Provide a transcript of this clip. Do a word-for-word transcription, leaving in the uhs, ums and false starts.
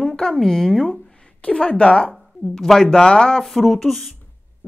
Um caminho que vai dar, vai dar frutos.